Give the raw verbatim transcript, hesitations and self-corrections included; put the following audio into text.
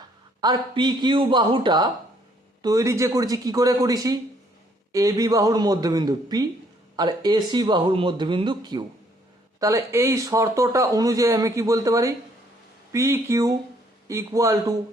R P Q বাহুটা তৈরি যে করেছি, কি করে করেছি? এ বি বাহুর মধ্যবিন্দু P R AC বাহুর মধ্যবিন্দু কিউ। তাহলে এই শর্তটা অনুযায়ী আমি কি বলতে পারি? P Q equal to.